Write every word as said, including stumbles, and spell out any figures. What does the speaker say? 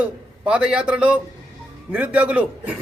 పాదయాత్రలో నిరుద్యోగులు.